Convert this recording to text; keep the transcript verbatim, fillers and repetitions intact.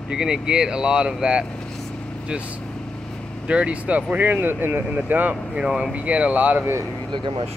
You're gonna get a lot of that just dirty stuff. We're here in the in the in the dump, you know, and we get a lot of it. If you look at my